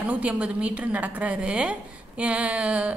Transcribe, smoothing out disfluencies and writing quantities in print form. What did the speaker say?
250 metre நடக்கிறாரு.